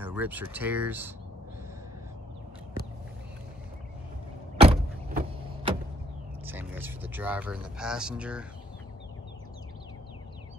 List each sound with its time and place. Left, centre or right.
0.0 s speech: centre
4.6 s vehicle: centre
6.4 s speech: centre